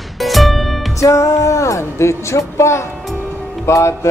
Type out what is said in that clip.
चांद छुपा बादल।